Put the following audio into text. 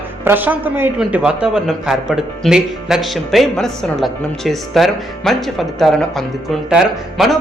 ప్రశాంతమైనటువంటి వాతావరణం ఏర్పడుతుంది. లక్ష్యంపై మనస్సును లగ్నం చేస్తారు. మంచి ఫలితాలను అందుకుంటారు.